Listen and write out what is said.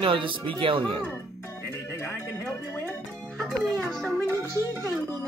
Know to speak alien. Anything I can help you with? How come we have so many keys hanging?